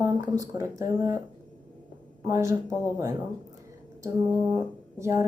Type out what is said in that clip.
Банкам скоротили майже в половину. Тому я